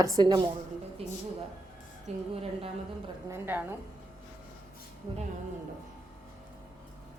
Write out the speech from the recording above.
ടെറസിന്റെ മുകളിലുണ്ട്. തിങ്കു ഇതാ, തിങ്കു രണ്ടാമതും പ്രഗ്നന്റ് ആണ്. ഇവിടെ കാണുന്നുണ്ടോ?